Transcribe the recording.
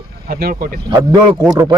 17 ಕೋಟಿ. 17 ಕೋಟಿ ರೂಪಾಯಿ.